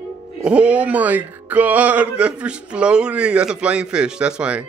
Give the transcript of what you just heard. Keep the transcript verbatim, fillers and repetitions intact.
Oh my god, that fish floating. That's a flying fish, that's why.